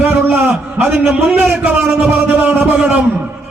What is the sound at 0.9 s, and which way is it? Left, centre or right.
Speech, centre.